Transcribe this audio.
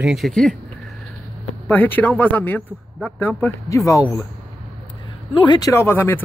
Gente aqui para retirar um vazamento da tampa de válvula. No retirar o vazamento